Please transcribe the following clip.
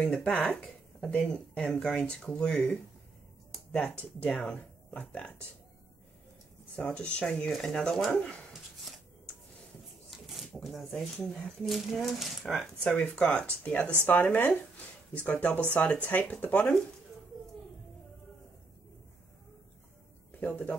The back, I then am going to glue that down like that. So I'll just show you another one. Just get some organization happening here. All right, so we've got the other Spider-Man. He's got double-sided tape at the bottom. Peel the double.